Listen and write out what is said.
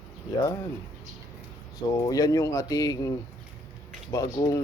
Yan. So, yan yung ating bagong